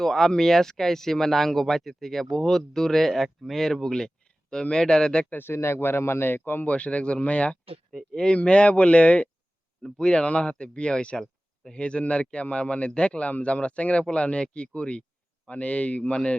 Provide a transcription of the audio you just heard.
তো আমি আজকে আইছি মানে আঙ্গো বাড়ি থেকে বহুত দূরে এক মেয়ের বুগলে। তো মেয়েটারে দেখতেছি না একবারে মানে কম বয়সের একজন মেয়া। তো এই মেয়া বলে বুইড়া নানার হাতে বিয়ে হয়েছিল। তো সেই জন্য আর কি আমার মানে দেখলাম যে আমরা চেংরা পোলা নিয়ে কি করি, মানে এই মানে।